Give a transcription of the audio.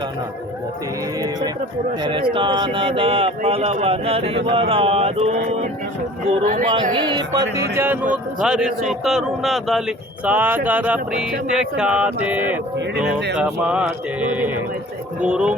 ಗತಿ ನೆರೆಸ್ಥಾನದ ಫಲವ ನರಿವರಾರು. ಗುರು ಮಹೀಪತಿ ಜನುದ್ಧರಿಸು ಕರುಣದಲ್ಲಿ ಸಾಗರ ಪ್ರೀತೆ ಖ್ಯಾತೆ ಲೋಕಮಾತೆ ಗುರು.